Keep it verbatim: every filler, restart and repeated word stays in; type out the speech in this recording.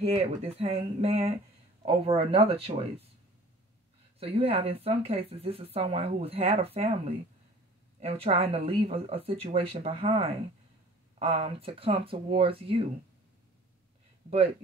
Head with this hangman over another choice. So you have, in some cases, this is someone who has had a family and trying to leave a, a situation behind um, to come towards you. But